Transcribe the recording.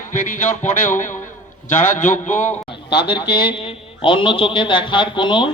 বেরিয়ে যাওয়ার পরেও যারা যোগ্য তাদেরকে অন্য চোখে দেখার কোনো।